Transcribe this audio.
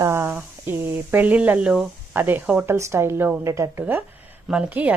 ఈ పెళ్ళిళ్ళల్లో అదే హోటల్ స్టైల్లో ఉండేటట్టుగా మనకి.